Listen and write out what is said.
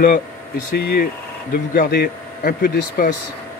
Là, essayez de vous garder un peu d'espace.